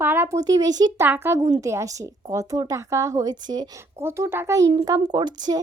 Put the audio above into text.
পাড়া প্রতিবেশী টাকা গুনতে আসে, কত টাকা হয়েছে, কত টাকা ইনকাম করছে।